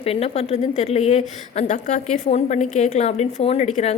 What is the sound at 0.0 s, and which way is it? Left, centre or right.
A woman's voice, left.